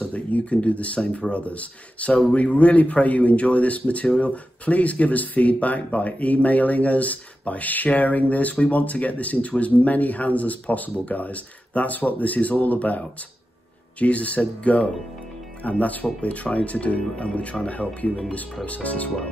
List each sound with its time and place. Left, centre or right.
0.0 s speech: left